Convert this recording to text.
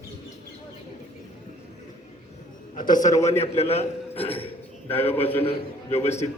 आता सर्वांनी आपल्याला डाव्या बाजूनं व्यवस्थित.